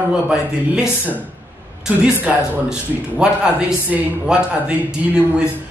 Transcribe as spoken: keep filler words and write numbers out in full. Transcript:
Whereby they listen to these guys on the street. What are they saying? What are they dealing with?